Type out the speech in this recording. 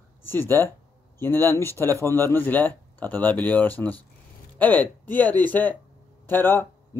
Siz de yenilenmiş telefonlarınız ile katılabiliyorsunuz. Evet, diğeri ise Terra.